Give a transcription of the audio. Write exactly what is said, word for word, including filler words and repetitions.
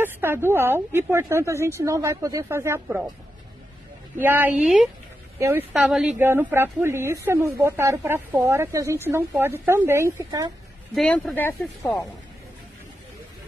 Estadual e, portanto, a gente não vai poder fazer a prova. E aí eu estava ligando para a polícia, nos botaram para fora, que a gente não pode também ficar dentro dessa escola.